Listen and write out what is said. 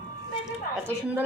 এত সুন্দর।